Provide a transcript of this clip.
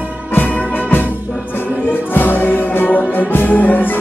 ประเทศไทยรวมเป็นเนื้อ